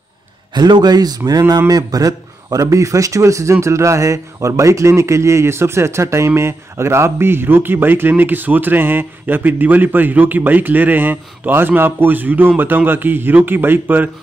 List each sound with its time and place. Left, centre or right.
0.9 s a man's voice: right